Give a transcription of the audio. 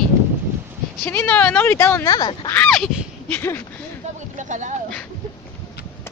Jenny no ha gritado nada. ¡Ay! Porque te me ha jalado.